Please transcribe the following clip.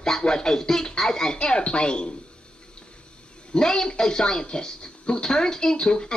That was as big as an airplane. Name a scientist who turns into an